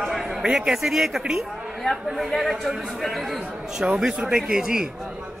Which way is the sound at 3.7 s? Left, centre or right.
Centre.